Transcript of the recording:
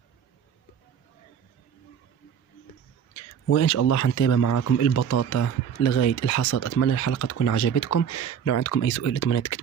وإن شاء الله حنتابع معاكم البطاطا لغاية الحصاد. أتمنى الحلقة تكون عجبتكم. لو عندكم أي سؤال أتمنى تكتبوا.